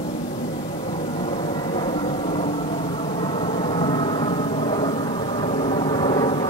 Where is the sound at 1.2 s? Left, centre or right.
Centre.